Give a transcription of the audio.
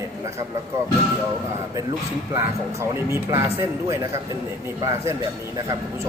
นะครับแล้วก็ก๋วยเตี๋ยวเป็นลูกชิ้นปลาของเขานี่มีปลาเส้นด้วยนะครับเป็นนี่ปลาเส้นแบบนี้นะครับคุณผู้ชม